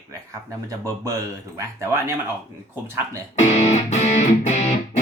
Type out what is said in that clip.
นะครับนะมันจะเบอร์เบอร์ถูกไหมแต่ว่าอันเนี้ยมันออกคมชัดเลย